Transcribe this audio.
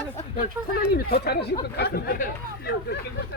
사장님이 더 잘하실 것 같은데.